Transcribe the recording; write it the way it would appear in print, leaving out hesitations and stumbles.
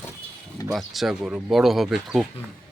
বাচ্চা গরু বড় হবে খুব।